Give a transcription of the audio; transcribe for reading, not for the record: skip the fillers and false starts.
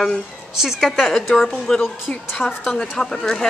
She's got that adorable little cute tuft on the top of her head.